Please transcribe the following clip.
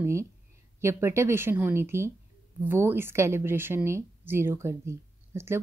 में या पर्टर्बेशन होनी थी वो इस कैलिब्रेशन ने ज़ीरो कर दी, मतलब।